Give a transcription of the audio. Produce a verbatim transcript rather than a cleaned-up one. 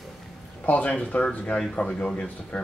Paul James the third is a guy you probably go against a fair